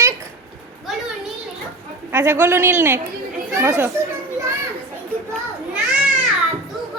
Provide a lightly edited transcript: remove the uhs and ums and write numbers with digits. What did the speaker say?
আচ্ছা, গোলু নীল নেক, বসো। না।